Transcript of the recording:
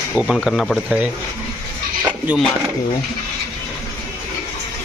Open करना पड़ता है जो मास्क है वो।